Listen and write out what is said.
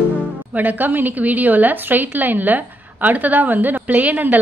வணக்கம். இன்னைக்கு வீடியோவில் ஸ்ட்ரெயிட் லைனில் அடுத்ததாக வந்து பிளேன் அண்ட்